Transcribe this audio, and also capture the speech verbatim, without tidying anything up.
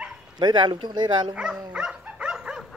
Lấy ra luôn chú, lấy ra luôn.